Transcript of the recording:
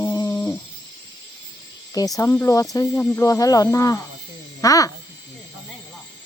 Kev txhob nplua xwb, yog nplua thiab los nag. Ha.